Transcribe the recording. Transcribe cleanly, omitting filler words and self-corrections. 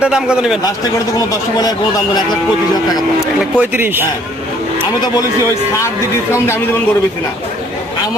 দাম কত নেবেন? লাস্টে করে তো কোনো দর্শক বলে কোনো দাম দেয় 1,35,000 টাকা দাম। 1,35,000। হ্যাঁ, আমি তো বলেছি ওই ছাড় দিয়ে ডিসকাউন্ট আমি যেমন করে বেশি না।